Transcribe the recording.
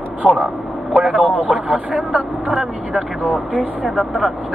そうなん。これどうこれ決まってる。線だったら右だけど、停止線だったら左。